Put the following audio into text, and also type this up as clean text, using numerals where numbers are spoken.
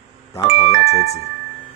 打口要垂直。